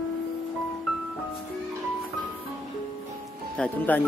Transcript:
Chúng ta.